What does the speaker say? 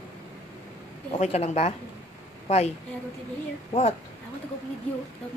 Okay ka lang ba? Why? I don't live here. What? I want to go with you. Don't.